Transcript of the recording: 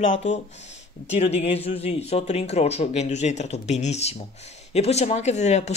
Lato, tiro di Guendouzi sotto l'incrocio, Guendouzi è entrato benissimo. E possiamo anche vedere la